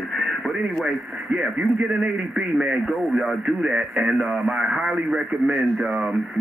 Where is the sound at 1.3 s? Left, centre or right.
Centre.